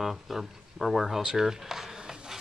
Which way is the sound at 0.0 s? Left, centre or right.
Centre.